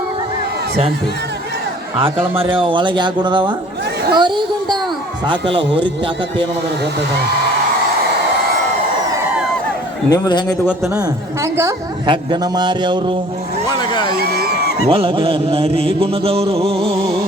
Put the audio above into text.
ಶಾಂತಿ, ಆಕಳ ಮಾರ್ಯಾವ ಒಳಗೆ ಯಾಕೆ ಗುಣದವ? ಹೋರಿ ಗುಂಡ. ಸಾಕಲ್ಲ, ಹೋರಿ ತಾಕತ್ ಏನು ಅನ್ನೋದ್ರ ಗೊತ್ತದ. ನಿಮ್ದು ಹೆಂಗೈತಿ ಗೊತ್ತನ? ಹೆಂಗ? ಹೆಗ್ಗನ ಮಾರಿ ಅವರು ಒಳಗ ನರಿ ಗುಣದವರು.